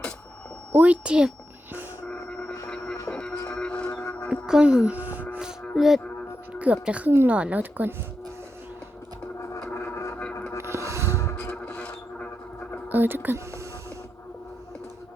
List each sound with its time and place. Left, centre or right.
0.7 s speech: right
2.0 s a sound: centre
2.6 s music: centre
4.3 s speech: centre
5.7 s music: centre
6.8 s a woman's voice: centre
9.4 s music: left
9.7 s a sound: left
10.6 s music: right
11.1 s music: left
11.3 s a sound: centre
12.9 s a sound: right